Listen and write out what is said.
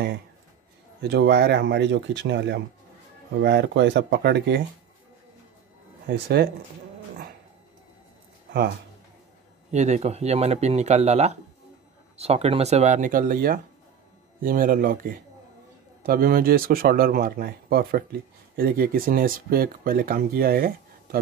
ये जो वायर है हमारी जो खींचने वाले, हम वायर को ऐसा पकड़ के ऐसे, हाँ ये देखो, ये मैंने पिन निकाल डाला, सॉकेट में से वायर निकाल लिया, ये मेरा लॉक है। तो अभी मुझे इसको शोल्डर मारना है परफेक्टली। ये देखिए किसी ने इस पर पहले काम किया है। तो।